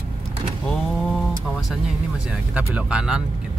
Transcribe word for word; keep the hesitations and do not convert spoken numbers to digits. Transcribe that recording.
Oh, kawasannya ini Mas ya. Kita belok kanan, kita.